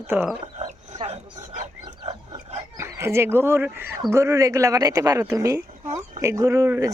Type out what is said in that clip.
তো যে গরুর এগুলা বানাইতে পারো তুমি? এই গরুর।